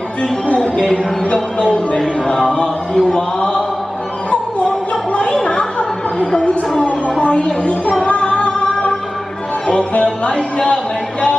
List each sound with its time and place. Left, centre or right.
0.9 s speech: left
2.0 s a sound: centre
2.9 s chant: centre
3.3 s a sound: left
5.3 s chatter: left
6.8 s music: left
9.7 s speech: left